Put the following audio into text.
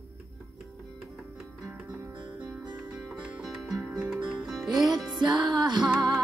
It's a